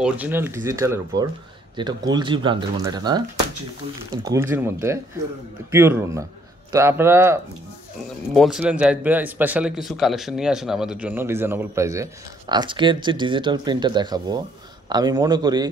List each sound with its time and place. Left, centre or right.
0.0 s speech: centre